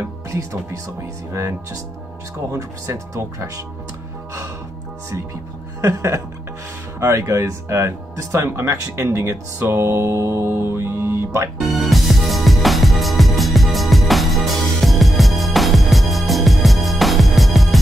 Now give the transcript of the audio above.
Please don't be so easy, man. Just go 100% and don't crash. Silly people. Alright guys, this time I'm actually ending it, so bye.